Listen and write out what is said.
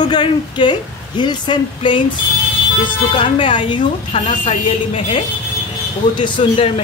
डिब्रूगढ़ के hills and plains इस दुकान में आई हूँ, थाना चारिआलि में है। बहुत ही सुंदर।